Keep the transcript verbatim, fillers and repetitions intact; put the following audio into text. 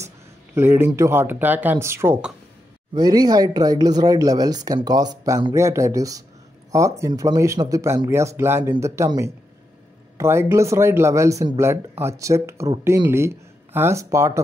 leading to heart attack and stroke. Very high triglyceride levels can cause pancreatitis or inflammation of the pancreas gland in the tummy. Triglyceride levels in blood are checked routinely as part of